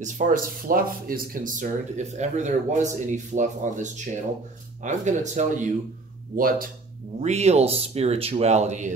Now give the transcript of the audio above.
As far as fluff is concerned, if ever there was any fluff on this channel, I'm going to tell you what real spirituality